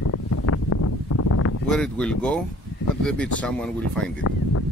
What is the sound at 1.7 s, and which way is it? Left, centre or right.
Speech, centre.